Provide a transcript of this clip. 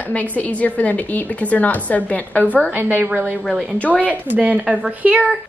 It makes it easier for them to eat because they're not so bent over, and they really, really enjoy it. Then over here,